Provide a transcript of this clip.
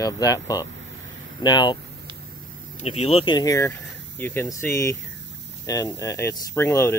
Of that pump. Now, if you look in here, you can see, and it's spring-loaded.